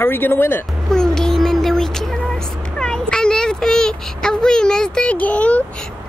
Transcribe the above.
How are you going to win it? One game and then we get our surprise. And if we miss the game,